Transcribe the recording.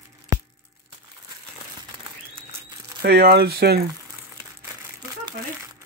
Hey, Addison. What's up, buddy?